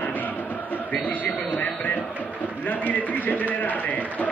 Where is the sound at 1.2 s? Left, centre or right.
Left.